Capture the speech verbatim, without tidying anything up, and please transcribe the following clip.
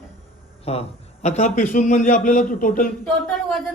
हां, आता हा पिसून म्हणजे आपल्याला टोटल टोटल वजन.